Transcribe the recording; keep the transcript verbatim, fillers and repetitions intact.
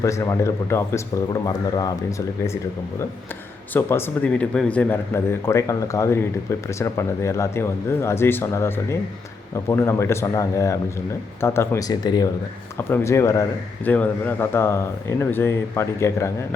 பிரச்சனை மண்டையில் போட்டு ஆஃபீஸ் போகிறது கூட மறந்துடுறான் அப்படின்னு சொல்லி பேசிகிட்டு இருக்கும்போது, ஸோ பசுபதி வீட்டுக்கு போய் விஜய் மிரட்டினது, கொடைக்கானலில் காவேரி வீட்டுக்கு போய் பிரச்சனை பண்ணது எல்லாத்தையும் வந்து அஜய் சொன்னதாக சொல்லி பொண்ணு நம்மகிட்ட சொன்னாங்க அப்படின்னு சொல்லி தாத்தாக்கும் விஷயம் தெரிய வருது. அப்புறம் விஜய் வராரு. விஜய் வந்த பிறகு தாத்தா என்ன விஜய் பாட்டி கேட்குறாங்க.